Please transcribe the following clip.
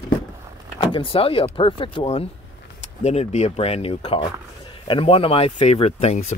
I can sell you a perfect one. Then it'd be a brand new car. And one of my favorite things